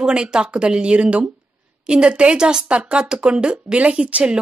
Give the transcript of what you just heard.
ஏவுகணை தாக்குதலில் இருந்தும் இந்த தேஜாஸ் தற்காத்து கொண்டு விலகிச் செல்லும்.